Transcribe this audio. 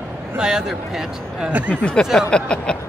My other pet. So.